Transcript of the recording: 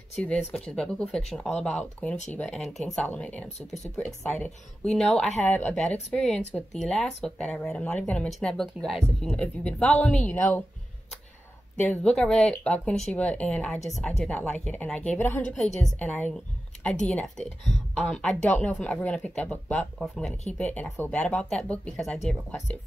To this, which is biblical fiction, all about the Queen of Sheba and King Solomon, and I'm super, super excited. We know I have a bad experience with the last book that I read. I'm not even going to mention that book, you guys. If you've been following me, you know there's a book I read about Queen of Sheba, and I did not like it, and I gave it 100 pages, and I DNF'd it. I don't know if I'm ever going to pick that book up or if I'm going to keep it, and I feel bad about that book because I did request it.